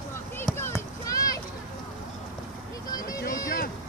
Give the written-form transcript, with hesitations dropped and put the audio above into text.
Keep going, Jay! Keep going, Georgia.